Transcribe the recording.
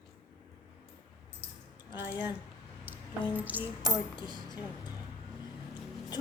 Ayan. 20, 40, 70.